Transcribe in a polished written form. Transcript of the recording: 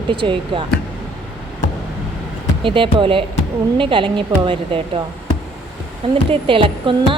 പൊട്ടിച്ചൊഴിക്കുക. ഇതേപോലെ ഉണ്ണി കലങ്ങിപ്പോവരുത് കേട്ടോ. എന്നിട്ട് തിളക്കുന്ന